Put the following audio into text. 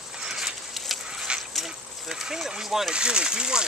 The thing that we want to do is we want